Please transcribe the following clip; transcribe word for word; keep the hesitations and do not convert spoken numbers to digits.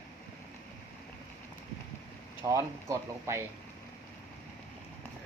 ช้อนกดลงไป